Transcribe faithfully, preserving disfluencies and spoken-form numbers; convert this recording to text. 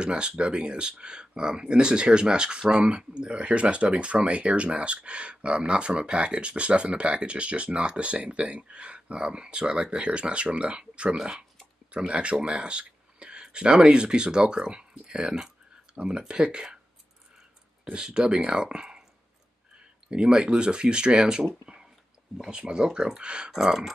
Mask dubbing is. Um, and this is hair's mask from, uh, hair's mask dubbing from a hair's mask, um, not from a package. The stuff in the package is just not the same thing. Um, so I like the hair's mask from the, from the, from the actual mask. So now I'm gonna use a piece of Velcro, and I'm gonna pick this dubbing out. And you might lose a few strands. Oh, lost my Velcro. Um,